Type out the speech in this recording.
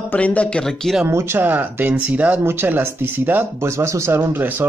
Prenda que requiera mucha densidad, mucha elasticidad, pues vas a usar un resorte.